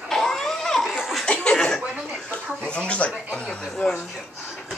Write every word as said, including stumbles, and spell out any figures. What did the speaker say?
Because when dealing with women, it's the perfect What if I'm just like, answer to any of their Yeah. questions.